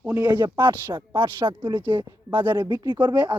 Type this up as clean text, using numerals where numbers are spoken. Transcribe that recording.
উনি এই যে পাট শাক তুলেছে, বাজারে বিক্রি করবে।